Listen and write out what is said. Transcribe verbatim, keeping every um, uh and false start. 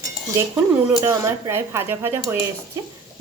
দেখুন, মূলোটা আমার প্রায় ভাজা ভাজা হয়ে এসছে।